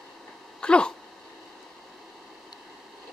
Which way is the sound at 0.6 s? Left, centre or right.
Centre.